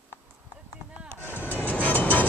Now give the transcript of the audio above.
That's enough.